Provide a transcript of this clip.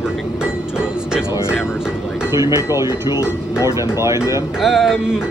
Working tools, chisels, hammers, and the like. So you make all your tools more than buying them?